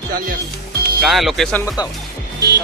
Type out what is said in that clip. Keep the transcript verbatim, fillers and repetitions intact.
कहाँ है लोकेशन बताओ।